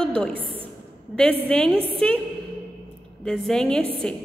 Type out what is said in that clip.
2. Desenhe-se.